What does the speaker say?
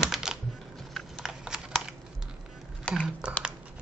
Так.